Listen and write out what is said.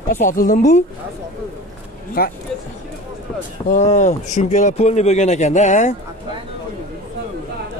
Ha, sotildimi bu? Ha, shumkalar polni bo'lgan ekanda, ha?